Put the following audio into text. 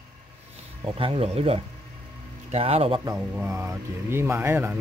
1 tháng rưỡi rồi. Cá rồi bắt đầu chịu với máy là.